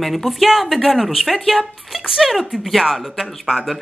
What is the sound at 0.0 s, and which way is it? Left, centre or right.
Speech, centre.